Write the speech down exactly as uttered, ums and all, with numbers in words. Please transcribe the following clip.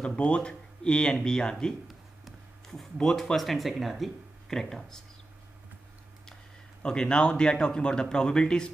The both A and B are the, both first and second are the correct answers. Okay, now they are talking about the probabilities.